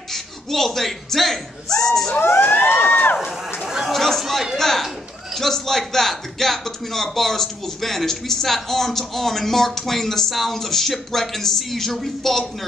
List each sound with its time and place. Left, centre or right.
0.1 s speech: centre
1.7 s speech: centre
2.1 s emergency vehicle: left
2.4 s a sound: left
3.6 s chatter: centre
3.9 s a man's voice: centre